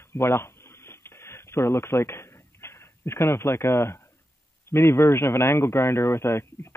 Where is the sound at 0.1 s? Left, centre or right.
Left.